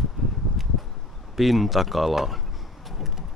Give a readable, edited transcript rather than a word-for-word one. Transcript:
Pintakalaa.